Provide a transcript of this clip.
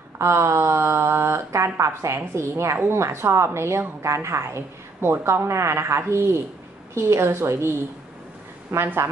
การปรับแสงสีเนี่ย อุ้มชอบในเรื่องของการถ่ายโหมดกล้องหน้านะคะ ที่เออสวยดี มันสา